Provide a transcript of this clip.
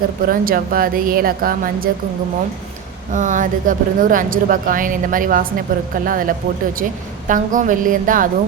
கற்பூரம், ஜவ்வாது, ஏலக்காய், மஞ்சள், குங்குமம், அதுக்கப்புறம் வந்து ஒரு 5 ரூபாய் காயின், இந்த மாதிரி வாசனை பொருட்கள்லாம் அதில் போட்டு வச்சு, தங்கம் வெள்ளி இருந்தால் அதுவும்.